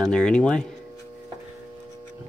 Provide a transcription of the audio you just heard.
Down there anyway.